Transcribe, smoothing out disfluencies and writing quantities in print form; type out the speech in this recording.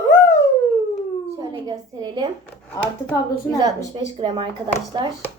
Şöyle gösterelim. Artı kablosu nerede? 165 gram arkadaşlar.